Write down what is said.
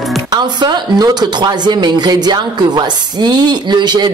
Enfin, notre troisième ingrédient que voici, le gel.